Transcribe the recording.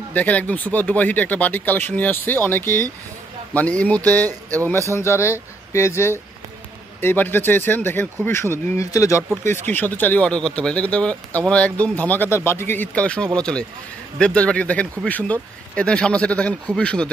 দেখেন একদম super duper hit একটা বাটিক কালেকশন নিয়ে আসছি। অনেকেই মানে ইমুতে এবং মেসেঞ্জারে পেজে এই বাটিটা চেয়েছেন। দেখেন খুবই সুন্দর, নিতে চাইলে ঝটপট করে স্ক্রিনশটে চালিয়ে অর্ডার করতে পারেন। এটা কিন্তু আপনার একদম ধামাকাদার বাটিকের ঈদ কালেকশনও বলা চলে। দেবদাস বাটিক দেখেন খুবই সুন্দর। এদের সামনে সেটা দেখেন খুবই সুন্দর।